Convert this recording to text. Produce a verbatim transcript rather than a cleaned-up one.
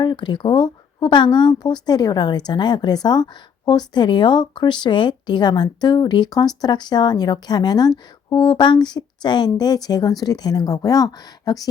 그리고 후방은 posterior라 그랬잖아요. 그래서 posterior cruciate ligament reconstruction 이렇게 하면은 후방 십자인대 재건술이 되는 거고요. 역시.